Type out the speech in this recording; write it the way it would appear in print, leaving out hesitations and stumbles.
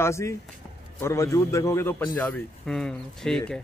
और वजूद देखोगे तो पंजाबी। ठीक है।